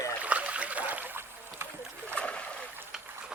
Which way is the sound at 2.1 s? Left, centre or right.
Centre.